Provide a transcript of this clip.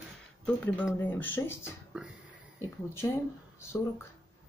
То прибавляем 6 и получаем 40.